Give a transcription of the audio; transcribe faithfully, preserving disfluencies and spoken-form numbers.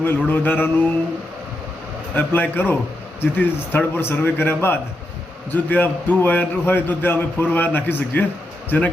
તમે લોડ વધારાનું એપ્લાય કરો, જેથી સ્થળ પર સર્વે કર્યા બાદ જો ત્યાં ટુ વાયર હોય તો ત્યાં અમે ફોર વાયર નાખી શકીએ, જેના.